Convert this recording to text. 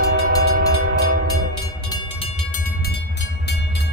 (no speech)